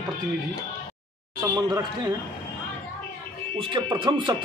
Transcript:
प्रतिनिधि संबंध रखते हैं। उसके प्रथम सत्र।